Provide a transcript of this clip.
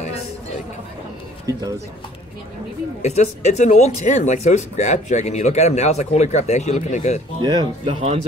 Nice. Like, he does. It's an old tin, like so scratch dragon. You look at him now, it's like holy crap, they actually look kind of good. Yeah, the Hanzo.